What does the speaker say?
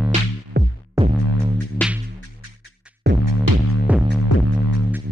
(no speech)